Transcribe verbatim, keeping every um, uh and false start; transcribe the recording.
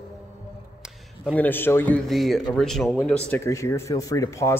I'm gonna show you the original window sticker here. Feel free to pause.